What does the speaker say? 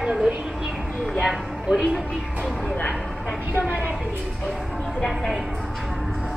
の乗り口付近や降り口付近では立ち止まらずにお進みください。